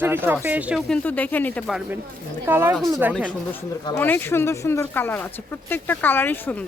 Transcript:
শপে এসেও কিন্তু দেখে নিতে পারবেন। কালারগুলো দেখেন, সুন্দর সুন্দর কালার, অনেক সুন্দর সুন্দর কালার আছে, প্রত্যেকটা কালারই সুন্দর।